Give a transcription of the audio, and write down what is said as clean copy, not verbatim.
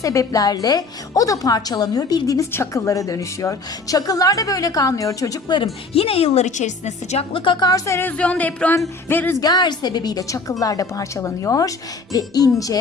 Sebeplerle o da parçalanıyor, bildiğiniz çakıllara dönüşüyor. Çakıllar da böyle kalmıyor çocuklarım. Yine yıllar içerisinde sıcaklık, akarsu, erozyon, deprem ve rüzgar sebebiyle çakıllar da parçalanıyor ve ince